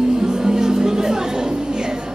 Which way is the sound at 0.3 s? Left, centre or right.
Centre.